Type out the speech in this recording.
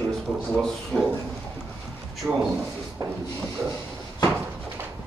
По Пуассону. В чем она состоит? Ну-ка.